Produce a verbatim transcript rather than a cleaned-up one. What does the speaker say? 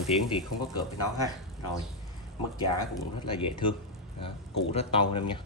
Tiếng thì không có cửa với nó ha. Rồi mức giá cũng rất là dễ thương. Đó, củ rất to em nha.